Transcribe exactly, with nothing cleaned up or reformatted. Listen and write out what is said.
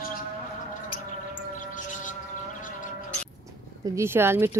तो जी शाल मिट्ठू।